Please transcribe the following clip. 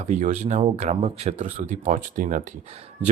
આવી યોજનાઓ ગ્રામ્ય ક્ષેત્ર સુધી પહોંચતી નથી.